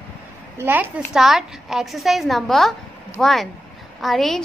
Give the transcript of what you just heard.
Let's start exercise number 1. Arrange.